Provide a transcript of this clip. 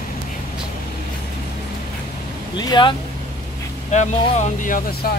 Liam, there are more on the other side.